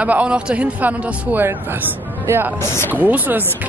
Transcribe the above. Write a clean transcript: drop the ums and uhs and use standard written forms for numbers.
Aber auch noch dahin fahren und das holen. Was? Ja. Ist es groß oder ist es klein?